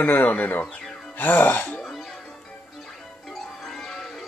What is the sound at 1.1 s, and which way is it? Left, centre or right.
Speech, left.